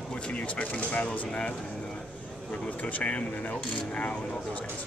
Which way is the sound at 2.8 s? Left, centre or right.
Left.